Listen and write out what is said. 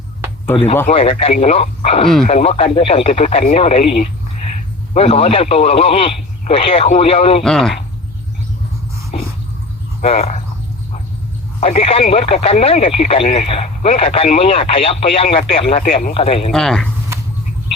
ตัวนี้บ่ ห้วยกับกันเนาะ กันว่ากันจะสั่นจะไปกันแนวใดอีก มันก็ว่าจักโตหรอกเนาะก็แค่คู่เดียวนึง เอออันที่กันเบิดกับกันได้กับที่กันนั่นมันกับกันบ่ยากขยับไปยังละแต้มละแต้มมันก็ได้ อ่า